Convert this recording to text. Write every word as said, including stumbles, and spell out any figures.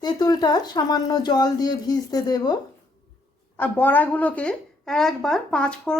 তেঁতুলটা সামান্য জল দিয়ে ভিজতে দেব। আর বড়াগুলোকে একবার পাঁচ ফোড়ন।